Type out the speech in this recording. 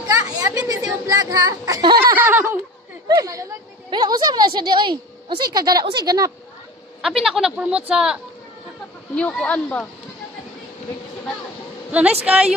Ka, apit ni si vlog ha. Pero unsa man na siya di oy? Unsay kagana, unsay ganap? Apin ako nag-promote sa new kuan ba? La nice kayo.